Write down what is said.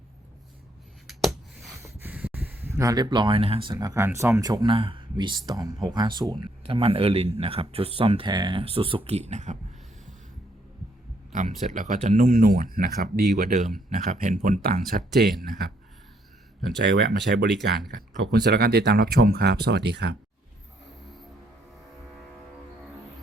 ก็เรียบร้อยนะฮะสำหรับการซ่อมโช้คหน้า V-Strom 650น้ำมัน Öhlins นะครับ ชุดซ่อมแท้ซูซูกินะครับ ทำเสร็จแล้วก็จะนุ่มนวลนะครับ ดีกว่าเดิมนะครับ เห็นผลต่างชัดเจนนะครับ สนใจแวะมาใช้บริการกัน ขอบคุณสำหรับการติดตามรับชมครับ สวัสดีครับ